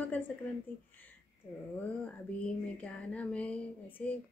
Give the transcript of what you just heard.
मकर संक्रांति। तो अभी मैं क्या है ना, मैं ऐसे।